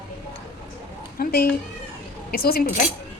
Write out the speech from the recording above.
అంతే. It's so simple, right?